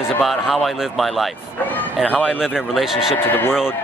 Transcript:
Is about how I live my life and how I live in a relationship to the world.